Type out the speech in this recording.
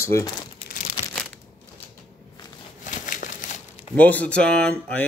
Most of the time, I